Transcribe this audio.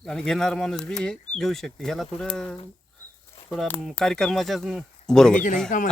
आणि घेणार माणूस बी हे घेऊ शकते. ह्याला थोडं थोडा कार्यक्रमाच्या. बरोबर.